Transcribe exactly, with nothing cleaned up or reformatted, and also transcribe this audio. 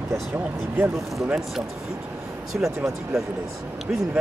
Et bien d'autres domaines scientifiques sur la thématique de la jeunesse. Plus d'une